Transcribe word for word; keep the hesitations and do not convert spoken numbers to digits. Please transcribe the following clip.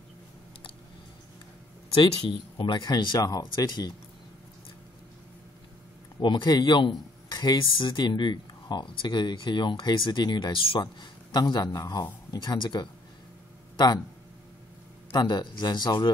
这一题我们来看一下哈，这一题我们可以用黑斯定律，好，这个也可以用黑斯定律来算。当然啦，哈，你看这个氮氮的燃烧热。